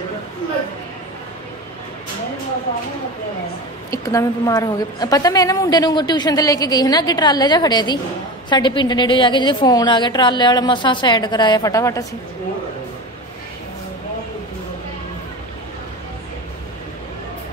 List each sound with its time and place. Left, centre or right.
3.9 s a woman's voice: centre